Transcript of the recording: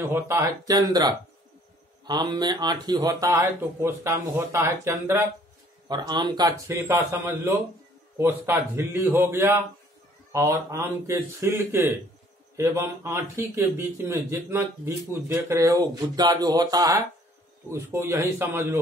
होता है केंद्रक। आम में आठी होता है तो कोशिका में होता है केंद्रक। और आम का छिलका समझ लो कोशिका झिल्ली हो गया। और आम के छिलके एवं आठी के बीच में जितना भी कुछ देख रहे हो गुद्दा जो होता है तो उसको यही समझ लो।